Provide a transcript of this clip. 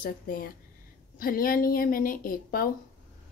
सकते हैं। फलियाँ ली हैं मैंने 1 पाव।